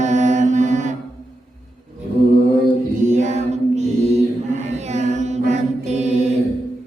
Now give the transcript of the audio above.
มะ Dutiyampi mayaṃ bhante.